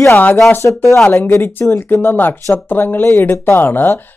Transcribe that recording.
ഈ ആകാശത്ത് അലങ്കരിച്ചു നിൽക്കുന്ന നക്ഷത്രങ്ങളെ എടുത്താണ്.